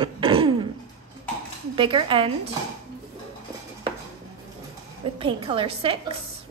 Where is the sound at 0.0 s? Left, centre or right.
Centre.